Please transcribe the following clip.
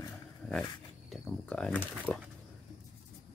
Right, kita akan buka ni, buka.